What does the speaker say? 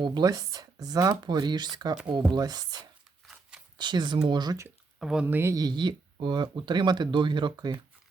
Область, Запорізька область. Чи зможуть вони її утримати довгі роки?